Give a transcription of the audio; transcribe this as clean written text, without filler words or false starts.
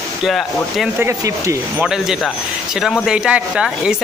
10 থেকে 50 মডেল যেটা, সেটার মধ্যে এটা একটা এই।